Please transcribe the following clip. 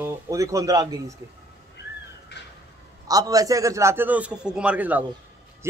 वो देखो अंदर आ गई इसके। आप वैसे अगर चलाते तो उसको फूक मार के चला दो।